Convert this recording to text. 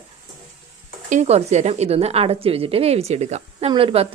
ഇനി കുറച്ച് നേരം ഇതൊന്ന് അടച്ചു വെച്ചിട്ട് വേവിച്ചെടുക്കാം. നമ്മളൊരു 10